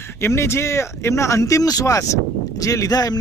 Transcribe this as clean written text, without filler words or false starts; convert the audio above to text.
એમને જે એમના અંતિમ શ્વાસ જે લીધા એમને.